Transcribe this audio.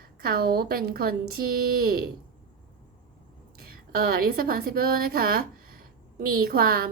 เขาเป็นคนที่ responsible นะคะ มีความ